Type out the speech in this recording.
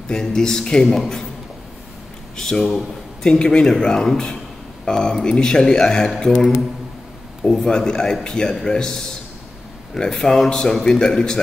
Then this came up. So tinkering around, initially I had gone over the IP address and I found something that looks